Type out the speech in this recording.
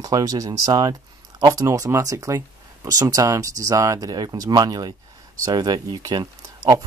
Closes inside, often automatically, but sometimes it's desired that it opens manually so that you can operate.